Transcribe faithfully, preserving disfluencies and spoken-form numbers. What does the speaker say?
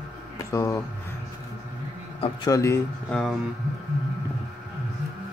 So actually, um,